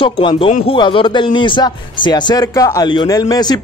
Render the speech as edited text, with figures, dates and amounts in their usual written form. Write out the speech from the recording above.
Cuando un jugador del Niza se acerca a Lionel Messi.